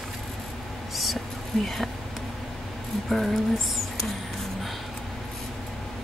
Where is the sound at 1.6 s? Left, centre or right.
Centre.